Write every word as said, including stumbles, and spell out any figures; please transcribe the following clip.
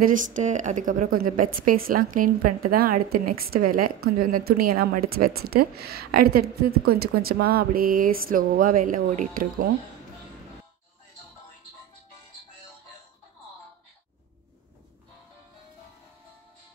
எந்திரிச்சிட்டு அதுக்கப்புறம் கொஞ்சம் பெட் ஸ்பேஸ்லாம் க்ளீன் பண்ணிட்டு தான் அடுத்து நெக்ஸ்ட்டு வேலை. கொஞ்சம் இந்த துணியெல்லாம் மடித்து வச்சுட்டு அடுத்தடுத்தது கொஞ்சம் கொஞ்சமாக அப்படியே ஸ்லோவாக வேலை ஓடிட்டுருக்கும்.